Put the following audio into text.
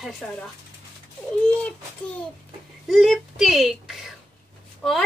है सारा? Lipstick. Lipstick. और?